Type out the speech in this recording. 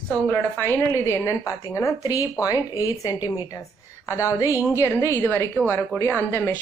So உங்களோட final இது என்னன்னு பார்த்தீங்கன்னா 3.8 சென்டிமீட்டர்ஸ். அதாவது இங்கேருந்து இது வரைக்கும் வரக்கூடிய அந்த.